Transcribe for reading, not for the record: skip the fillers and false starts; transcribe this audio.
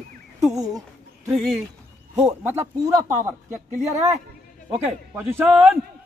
2 3 4, मतलब पूरा पावर। क्या क्लियर है? Okay, position.